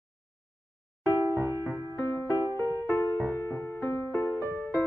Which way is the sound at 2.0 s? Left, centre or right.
Left.